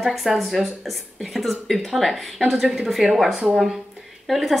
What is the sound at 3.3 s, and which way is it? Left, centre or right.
Speech, right.